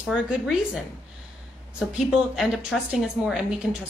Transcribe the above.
For a good reason. So people end up trusting us more and we can trust.